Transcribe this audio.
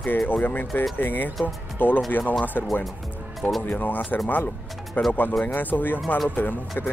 Que obviamente en esto todos los días no van a ser buenos, todos los días no van a ser malos, pero cuando vengan esos días malos tenemos que tener